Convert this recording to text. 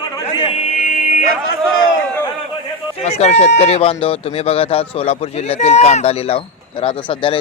नमस्कार शेतकरी बांधव, तुम्ही बघत आहात सोलापूर जिल्ह्यातील कांदा लिलाव. तर आता सध्याला.